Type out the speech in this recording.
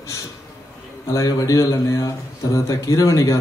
అలాగే వడివేల్ అన్నయ్య, తర్వాత కీరవాణి గారు.